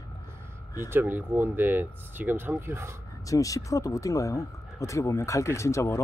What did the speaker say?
2.195인데 지금 3km. 지금 10%도 못 뛴 거예요. 어떻게 보면 갈 길 진짜 멀어.